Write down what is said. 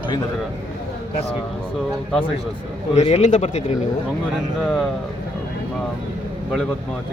So ಖಾಸಗಿ bus. ಎಲ್ಲಿಂದ ಬರ್ತಿದ್ರಿ ನೀವು? ಮಂಗಳೂರಿಂದ ಬಳೆ ಪದ್ಮಾವತಿ.